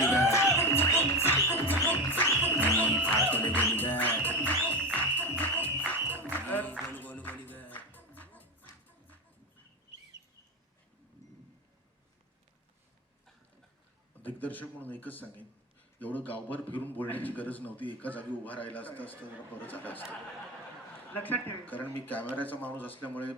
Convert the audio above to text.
दिग्दर्शक म्हणून एकच सांगेन, एवढं गावभर फिरून बोलण्याची गरज नव्हती, एका जागी उभा राहिला असता असता जरा बरं झालं असतं. लक्षात ठेव. कारण मी कॅमेऱ्याचा माणूस असल्यामुळे.